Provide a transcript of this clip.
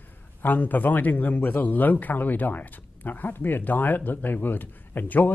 and providing them with a low-calorie diet. Now, it had to be a diet that they would enjoy.